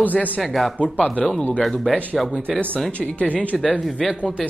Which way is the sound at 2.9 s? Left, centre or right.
Left.